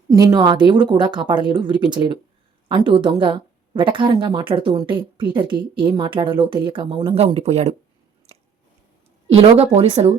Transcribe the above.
నిన్ను ఆ దేవుడు కూడా కాపాడలేడు, విడిపించలేడు అంటూ దొంగ వెటకారంగా మాట్లాడుతూ ఉంటే పీటర్కి ఏం మాట్లాడాలో తెలియక మౌనంగా ఉండిపోయాడు. ఈలోగా పోలీసులు